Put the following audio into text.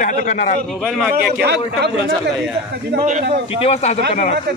हजर करणार आहात? मोबाईल मागे. किती वाजता हजर करणार आहात?